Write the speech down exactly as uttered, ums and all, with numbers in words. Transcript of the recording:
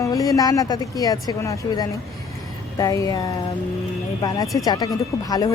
বলি যে না না, তাতে কী আছে, কোনো অসুবিধা নেই। তাই এই বানাচ্ছে চাটা, কিন্তু খুব ভালো।